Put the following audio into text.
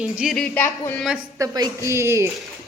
जिरी टाकून मस्त पैकी.